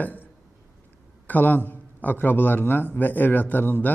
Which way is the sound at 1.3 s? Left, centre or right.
Left.